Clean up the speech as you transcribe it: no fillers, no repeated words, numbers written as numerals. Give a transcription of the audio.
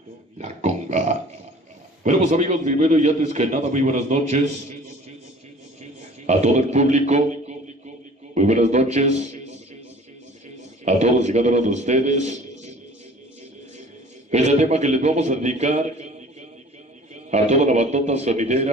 La Conga. Bueno, pues amigos, primero y antes que nada, muy buenas noches a todo el público. Muy buenas noches a todos y cada uno de ustedes. Este tema que les vamos a dedicar a toda la bandota sonidera.